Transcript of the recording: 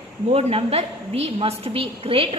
Mode number V must be greater.